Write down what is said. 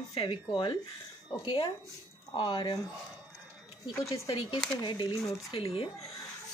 Fevicol. Okay, और ये कुछ इस तरीके से है डेली नोट्स के लिए।